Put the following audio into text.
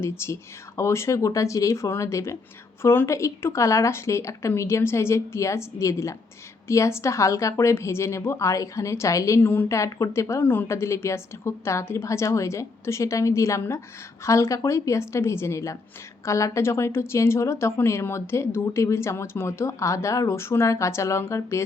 দিচ্ছি। অবশ্যই গোটা জিরেই ফোড়নে দেবে। ফোড়নটা একটু কালার আসলে একটা মিডিয়াম সাইজের পেঁয়াজ দিয়ে দিলাম। পেঁয়াজটা হালকা করে ভেজে নেব। আর এখানে চাইলে নুনটা অ্যাড করতে পারো, নুনটা দিলে পেঁয়াজটা খুব তাড়াতাড়ি ভাজা হয়ে যায়, তো সেটা আমি দিলাম না, হালকা করেই পেঁয়াজটা ভেজে নিলাম। কালারটা যখন একটু চেঞ্জ হলো তখন এর মধ্যে 2 টেবিল চামচ মতো আদা, রসুন আর কাঁচা লঙ্কার পেস্ট।